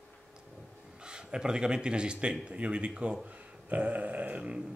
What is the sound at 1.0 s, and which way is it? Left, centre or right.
Speech, centre.